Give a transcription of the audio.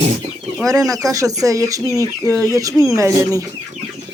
Варена каша — це ячмінь меляний.